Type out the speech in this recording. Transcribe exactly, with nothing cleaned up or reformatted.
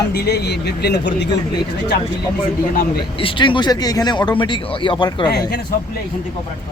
দিলে প্লেন উপর দিকে উঠবে, এখানে চাপ দিলে নিচের দিকে নামবে। এক্সটিংগুইশার কি এখানে অটোমেটিক অপারেট করা যায়? হ্যাঁ, এখানে সবগুলো এখান থেকে অপারেট।